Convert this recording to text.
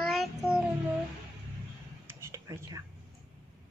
Assalamualaikum. Terus dibaca.